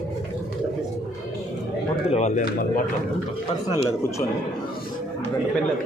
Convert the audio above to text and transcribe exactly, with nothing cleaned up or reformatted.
వద్దులే, వాళ్ళు మళ్ళీ మాట్లాడదాం. పర్సనల్ అది కూర్చొని రెండు పెన్లు.